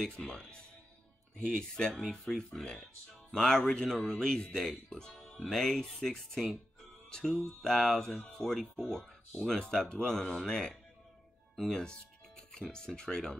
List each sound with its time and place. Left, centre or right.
0.0 s speech: centre
11.5 s music: centre
12.7 s speech: centre